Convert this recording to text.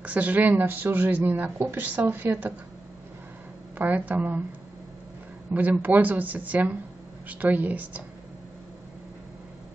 К сожалению, на всю жизнь не накупишь салфеток, поэтому будем пользоваться тем, что есть.